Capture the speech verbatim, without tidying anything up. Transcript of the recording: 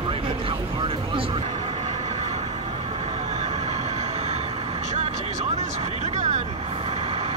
Raymond how hard it was for Jack, he's on his feet again.